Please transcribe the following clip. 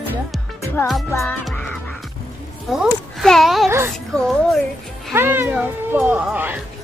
Oh, that's cool. Hello, boy.